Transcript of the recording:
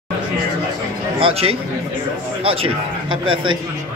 Archie? Archie, happy birthday.